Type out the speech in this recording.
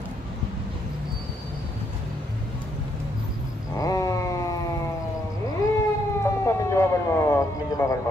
右曲がります。右曲がります。